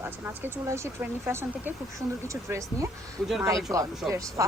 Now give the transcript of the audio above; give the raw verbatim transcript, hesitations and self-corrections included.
আছেন। আজকে চলে আসি ট্রেন্ডি ফ্যাশন থেকে খুব সুন্দর কিছু ড্রেস নিয়ে। মাই পূজার কালেকশন আপু সব। God, dress.